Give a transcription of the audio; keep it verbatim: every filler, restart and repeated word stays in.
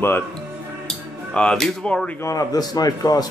But uh, these have already gone up. This knife cost